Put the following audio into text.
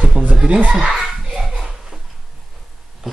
Чтобы он загорелся.